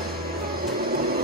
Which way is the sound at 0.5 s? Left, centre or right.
Right.